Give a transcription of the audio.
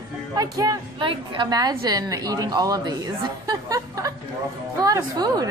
I can't imagine eating all of these. It's a lot of food.